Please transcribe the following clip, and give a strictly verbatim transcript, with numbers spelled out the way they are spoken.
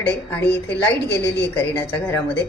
आणि इथे लाईट गेलेली आहे करीनाच्या घरामध्ये.